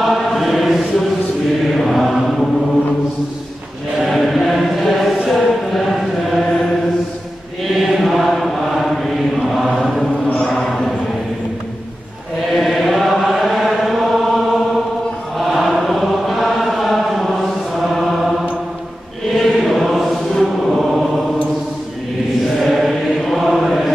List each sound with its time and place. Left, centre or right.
0.0 s chant: centre
4.0 s a sound: centre
5.3 s chant: centre
7.8 s chant: centre
10.4 s a sound: centre
12.5 s chant: centre
19.3 s chant: centre
22.6 s chant: centre